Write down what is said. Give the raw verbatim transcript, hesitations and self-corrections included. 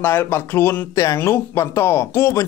ដែលបាត់ខ្លួនទាំងនោះបន្ត។ គួរ